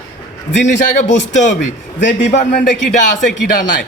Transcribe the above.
জিনিস আগে বুঝতে হবে যে ডিপার্টমেন্টে কিটা আছে কিটা নাই।